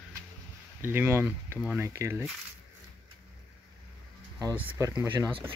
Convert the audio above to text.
Limon tumaniga keldik. Hozir Spark mashinasi.